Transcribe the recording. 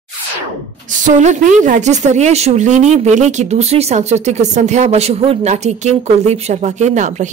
सोलन में राज्य स्तरीय शूलिनी मेले की दूसरी सांस्कृतिक संध्या मशहूर नाटी किंग कुलदीप शर्मा के नाम रही।